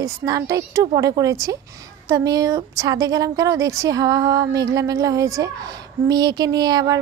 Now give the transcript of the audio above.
স্নানটা একটু পরে করেছি। তো আমি ছাদে গেলাম কেন, দেখছি হাওয়া হাওয়া মেঘলা মেঘলা হয়েছে। মেয়েকে নিয়ে আবার।